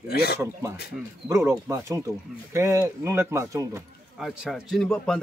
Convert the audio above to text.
Reaction kma, brouh rao kma choung tong. Khe nung le kma choung tong? Acha, chini bo panda.